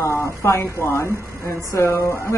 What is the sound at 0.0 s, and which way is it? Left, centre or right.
A woman's voice, left.